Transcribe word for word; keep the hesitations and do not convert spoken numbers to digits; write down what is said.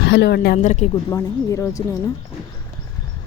Hello అండి, అందరికీ good morning. ఈరోజు నేను.